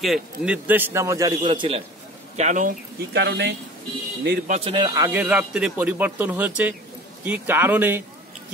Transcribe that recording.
নির্দেশনামা জারি করেছিলেন। কেন, কি কারণে নির্বাচনের আগের রাত্রে পরিবর্তন হয়েছে, কি কারণে?